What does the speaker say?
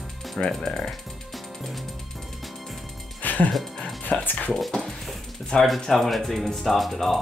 Right there. That's cool. It's hard to tell when it's even stopped at all.